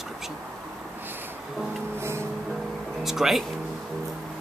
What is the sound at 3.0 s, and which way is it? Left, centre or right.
Speech, centre.